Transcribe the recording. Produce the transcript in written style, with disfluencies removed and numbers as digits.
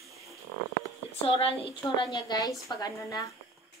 Itsura niya guys, pag ano na.